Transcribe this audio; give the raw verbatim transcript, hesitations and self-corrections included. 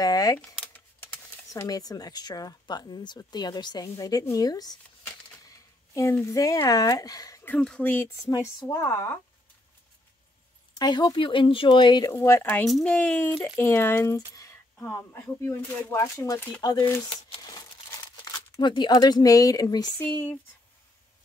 Bag. So I made some extra buttons with the other sayings I didn't use. And that completes my swap. I hope you enjoyed what I made, and um, I hope you enjoyed watching what the others what the others made and received.